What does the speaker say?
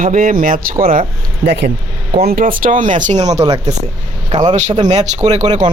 ভাবে ম্যাচ করা, দেখেন কন্ট্রাস্টটাও ম্যাচিংয়ের মতো লাগতেছে, কালারের সাথে ম্যাচ করে করে।